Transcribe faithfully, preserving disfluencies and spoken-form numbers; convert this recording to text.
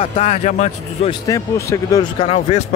Boa tarde, amantes dos dois tempos, seguidores do canal Vespa.